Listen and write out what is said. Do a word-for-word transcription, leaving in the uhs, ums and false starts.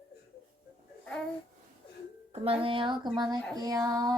그만해요. 그만할게요.